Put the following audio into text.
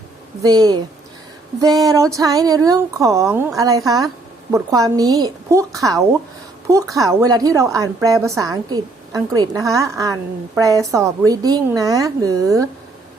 They เราใช้ในเรื่องของอะไรคะ บทความนี้พวกเขา พวกเขาเวลาที่เราอ่านแปลภาษาอังกฤษนะคะ อ่านแปลสอบ reading นะ หรือ